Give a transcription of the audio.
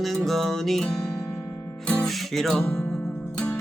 거니? 싫어.